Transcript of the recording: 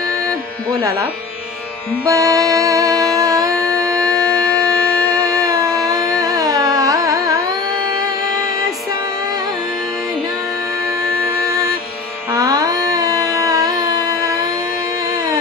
बोल आलाप. ब सा ना आ.